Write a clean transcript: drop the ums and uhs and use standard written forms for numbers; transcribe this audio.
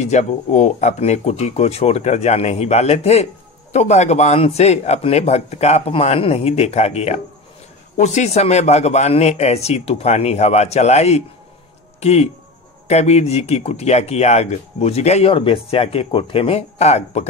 जब वो अपने कुटी को छोड़कर जाने ही वाले थे तो भगवान से अपने भक्त का अपमान नहीं देखा गया। उसी समय भगवान ने ऐसी तूफानी हवा चलाई कि कबीर जी की कुटिया की आग बुझ गई और वेश्या के कोठे में आग पकड़।